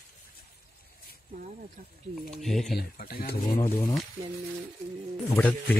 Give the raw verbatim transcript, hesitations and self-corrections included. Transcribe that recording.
මාර සක්‍රියයි. ඒකනේ. දුවනවා දුවනවා. දැන් මේ ඔබටත්.